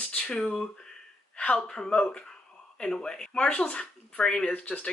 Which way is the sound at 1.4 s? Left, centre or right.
Centre.